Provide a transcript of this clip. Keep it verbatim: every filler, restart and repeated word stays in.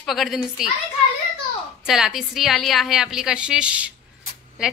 पकडते नुसती. चला, तिसरी आली आहे आपली कशिश.